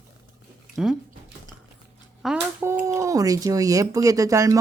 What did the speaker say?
응? 아이고, 우리 지우 예쁘게도 잘 먹.